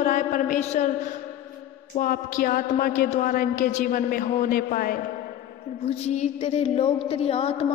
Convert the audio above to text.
रहा है परमेश्वर, वो आपकी आत्मा के द्वारा इनके जीवन में होने पाए। प्रभु जी, तेरे लोग तेरी आत्मा।